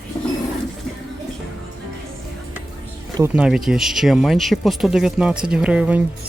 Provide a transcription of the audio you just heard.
Тут навіть є ще менші по 119 гривень.